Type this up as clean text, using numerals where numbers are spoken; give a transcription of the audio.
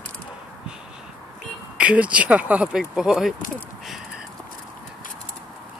Good job, big boy.